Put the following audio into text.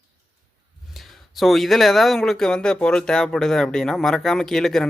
so இதில் ஏதாவது உங்களுக்கு வந்து பொருள் தேவைப்படுது அப்படின்னா மறக்காமல் கீழே இருக்கிற